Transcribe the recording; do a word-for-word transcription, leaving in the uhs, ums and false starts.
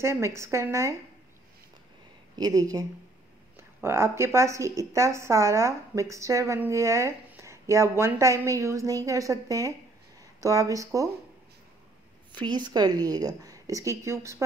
से मिक्स करना है। ये देखें, और आपके पास ये इतना सारा मिक्सचर बन गया है। ये आप वन टाइम में यूज़ नहीं कर सकते हैं, तो आप इसको फ्रीज़ कर लीजिएगा। इसके क्यूब्स।